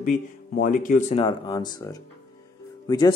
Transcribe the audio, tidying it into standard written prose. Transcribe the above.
Be molecules in our answer. We just